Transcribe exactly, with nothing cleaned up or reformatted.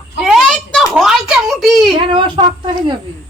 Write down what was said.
এই তো হয়েছে মুটি। কেন, ও শক্ত হয়ে যাবে।